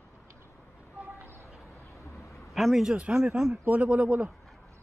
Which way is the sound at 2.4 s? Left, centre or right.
Centre.